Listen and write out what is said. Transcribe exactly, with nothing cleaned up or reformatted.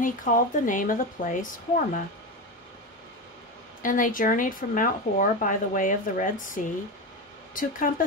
He called the name of the place Hormah. And they journeyed from Mount Hor by the way of the Red Sea to compass.